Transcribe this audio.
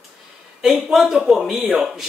Enquanto comiam,